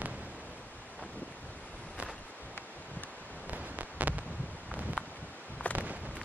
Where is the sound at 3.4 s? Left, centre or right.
Right.